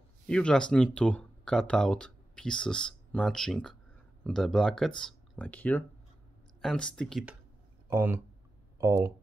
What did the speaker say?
You just need to cut out pieces matching the brackets, like here, and stick it on all.